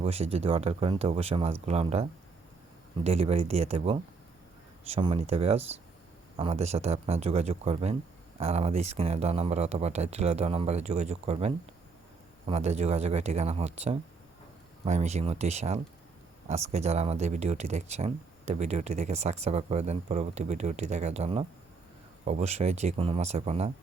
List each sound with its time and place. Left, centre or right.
0.0 s speech: right